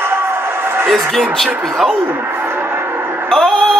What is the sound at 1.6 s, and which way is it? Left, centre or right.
Speech, centre.